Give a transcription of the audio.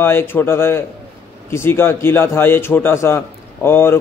एक छोटा सा किसी का किला था ये छोटा सा, और।